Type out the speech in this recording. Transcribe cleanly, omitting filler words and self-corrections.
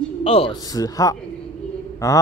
20号。然后。